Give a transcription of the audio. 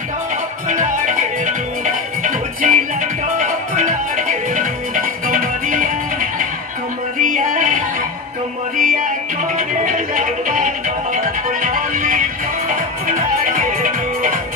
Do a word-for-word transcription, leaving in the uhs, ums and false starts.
Top लागेलू, हो जिला टॉप लागेलू। कमरिया कमरिया कमरिया करेला पालप लॉलीपॉप लागेलू।